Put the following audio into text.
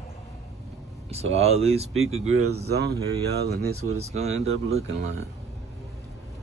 So all these speaker grills is on here, y'all, and this what it's gonna end up looking like.